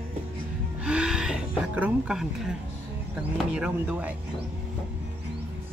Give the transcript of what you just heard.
พักร่มก่อนค่ะ ตรงนี้มีร่มด้วย